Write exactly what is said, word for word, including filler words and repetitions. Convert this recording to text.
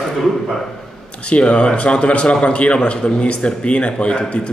Lui, mi pare. Sì, sono andato verso la panchina, ho abbracciato il mister Pina e poi tutti,